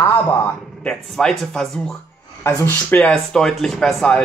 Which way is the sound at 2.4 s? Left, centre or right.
Left.